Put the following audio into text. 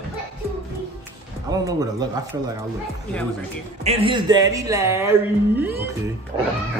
I don't know where to look. I feel like I look crazy. Yeah, look right here. And his daddy, Larry. Okay.